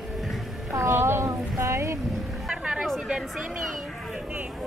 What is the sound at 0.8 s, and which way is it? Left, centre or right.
Speech, right.